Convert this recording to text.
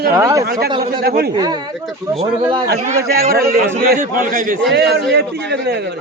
দেখুন। ভোরবেলা। ফল খাই বেশি।